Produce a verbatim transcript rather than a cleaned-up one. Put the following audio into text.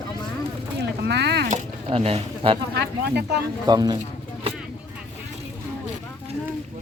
ปิ้งแล้วก็มา อันไหนผัด ข้าวผัดบ่จะกล้อง กล่องหนึ่ง